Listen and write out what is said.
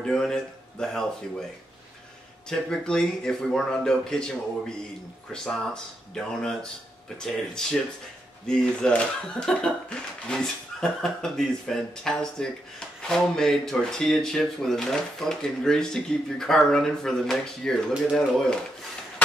Doing it the healthy way. Typically, if we weren't on Dope Kitchen, what would we be eating? Croissants, donuts, potato chips, these fantastic homemade tortilla chips with enough fucking grease to keep your car running for the next year. Look at that oil.